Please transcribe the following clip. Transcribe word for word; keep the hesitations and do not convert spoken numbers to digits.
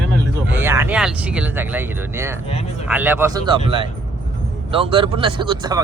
ए, आणि आलशी गेलं सगळा हिरोने, आल्यापासून झोपलाय. डोंगर पण नसेल गुच्चा.